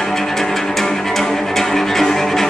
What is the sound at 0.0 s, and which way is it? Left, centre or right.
Music, centre.